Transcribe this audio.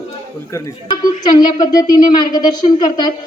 खूप चांगल्या पद्धतीने मार्गदर्शन करतात.